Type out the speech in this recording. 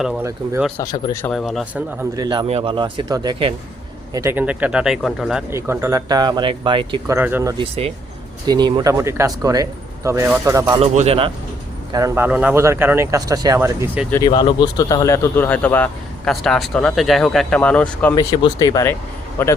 আসসালামু আলাইকুম ভিউয়ার্স, আশা করি সবাই ভালো আছেন। আলহামদুলিল্লাহ আমিও ভালো আছি। তো দেখেন, এটা কিন্তু একটা ডাটাই কন্ট্রোলার। এই কন্ট্রোলারটা আমার এক ভাই ঠিক করার জন্য দিছে। তিনি মোটামুটি কাজ করে, তবে অতটা ভালো বোঝে না। কারণ ভালো না বোঝার কারণে কাজটা সে আমার দিছে। যদি ভালো বুঝতো তাহলে এত দূর হয়তো বা কাজটা আসতো না। তো যাই হোক, একটা মানুষ কম বেশি বুঝতেই পারে। ওটা।